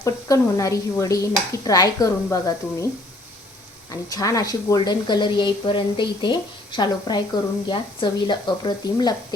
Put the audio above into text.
पटकन होणारी ही वडी नक्की ट्राय करून बघा तुम्ही. आणि छान अशी गोल्डन कलर येईपर्यंत इथे शालो फ्राय करून घ्या, चवीला अप्रतिम लागते.